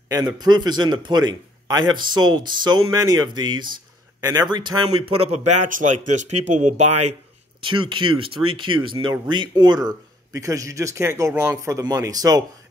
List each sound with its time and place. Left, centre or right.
0.1 s speech: centre